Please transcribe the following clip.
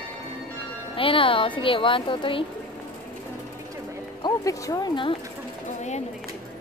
Ayan na. Oh, sige, 1, 2, 3. Oh, picture na. Oh, ayan.